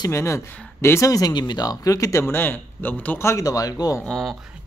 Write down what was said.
치면은 내성이 생깁니다. 그렇기 때문에 너무 독하기도 말고.